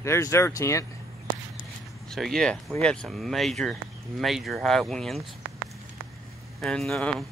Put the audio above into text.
There's their tent. So yeah, we had some major, major high winds. And